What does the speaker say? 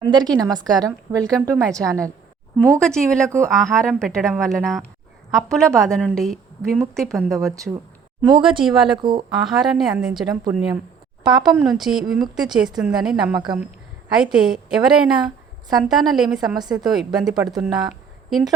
అందరికీ నమస్కారం. Welcome to my channel. మూగజీవులకు ఆహారం పెట్టడం వలన అప్పుల బాధ నుండి విముక్తి పొందవచ్చు. మూగజీవాలకు ఆహారాన్ని అందించడం పుణ్యం, పాపం నుంచి విముక్తి చేస్తుందని నమ్మకం. అయితే ఎవరైనా సంతానలేమి సమస్యతో ఇబ్బంది పడుతున్నా, ఇంట్లో